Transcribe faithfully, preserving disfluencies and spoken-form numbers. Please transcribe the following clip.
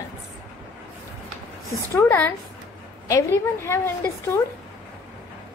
So students, everyone have understood?